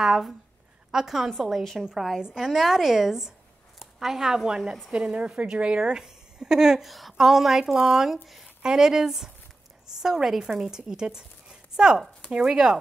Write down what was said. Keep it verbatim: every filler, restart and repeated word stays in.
Have a consolation prize, and that is, I have one that's been in the refrigerator all night long, and it is so ready for me to eat it. So here we go.